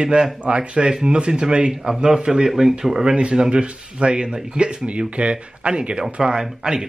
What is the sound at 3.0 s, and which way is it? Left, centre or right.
Speech, right.